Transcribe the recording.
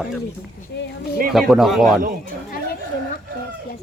สกลนคร